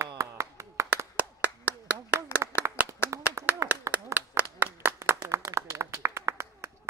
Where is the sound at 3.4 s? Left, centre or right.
Right.